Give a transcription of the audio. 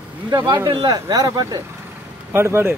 இந்த பாட்டு இல்ல, வேற பாட்டு. பாடு பாடு.